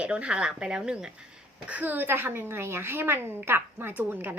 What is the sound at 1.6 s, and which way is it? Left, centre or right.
Speech, centre.